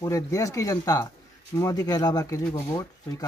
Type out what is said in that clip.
पूरे देश की जनता मोदी के अलावा किसी को वोट स्वीकार।